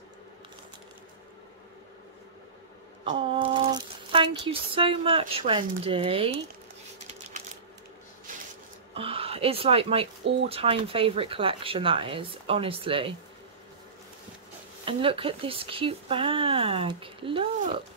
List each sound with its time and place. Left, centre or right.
3.0 s speech: centre
8.9 s speech: right
14.9 s speech: centre